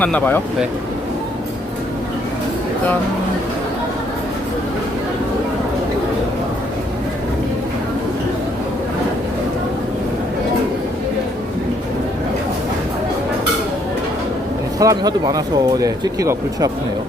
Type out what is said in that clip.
났나봐요. 네. 짠. 사람이 하도 많아서 네, 찍기가 골치 아프네요.